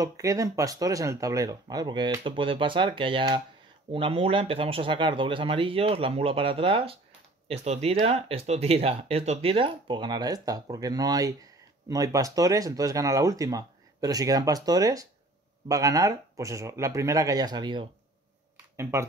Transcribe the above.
Queden pastores en el tablero, ¿vale? Porque esto puede pasar que haya una mula, empezamos a sacar dobles amarillos, la mula para atrás, esto tira, esto tira, esto tira, pues ganará esta, porque no hay pastores, entonces gana la última. Pero si quedan pastores, va a ganar, pues eso, la primera que haya salido. En